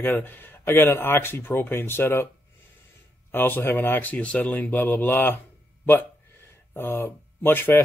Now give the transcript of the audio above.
I got an oxypropane setup. I also have an oxyacetylene, blah, blah, blah. But much faster.